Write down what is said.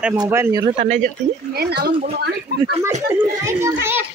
ᱢᱳᱵᱟᱭᱤᱞ ᱧᱩᱨᱦᱟᱹ ᱛᱟᱱᱮᱡᱚᱜ ᱛᱤᱧᱟᱹ᱾ ᱢᱮᱱ ᱟᱞᱚᱢ ᱵᱚᱞᱚᱜᱼᱟ᱾